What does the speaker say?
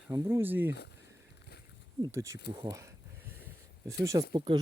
Амброзії. Ну, то чепуха. Ось зараз покажу.